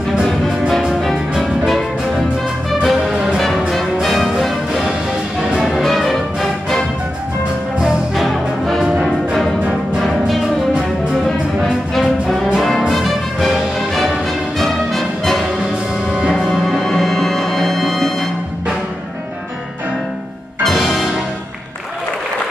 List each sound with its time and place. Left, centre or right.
2.7 s music: centre
4.1 s music: centre
7.8 s music: centre
12.5 s brass instrument: centre
12.9 s music: centre
16.1 s music: centre
16.3 s music: centre
20.6 s music: centre